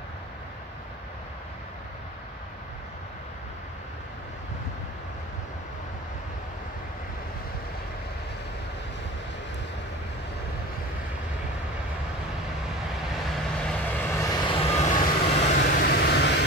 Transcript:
(no speech)